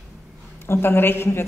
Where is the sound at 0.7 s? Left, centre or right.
Left.